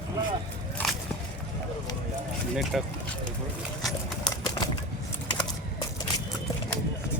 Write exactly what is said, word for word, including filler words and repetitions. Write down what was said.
নেটটা।